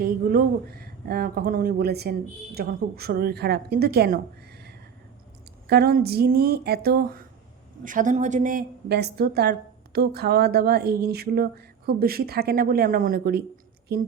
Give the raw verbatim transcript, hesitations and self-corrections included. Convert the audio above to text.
সেইগুলোও কখনো উনি বলেছেন যখন খুব শরীর খারাপ। কিন্তু কেন? কারণ যিনি এত সাধন ভজনে ব্যস্ত, তার তো খাওয়া দাওয়া এই জিনিসগুলো খুব বেশি থাকে না বলে আমরা মনে করি। কিন্তু।